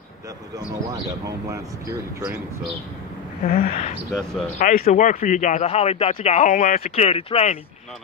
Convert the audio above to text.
Definitely don't know why. I got Homeland Security training, so that's I used to work for you guys. I highly doubt you got Homeland Security training. No.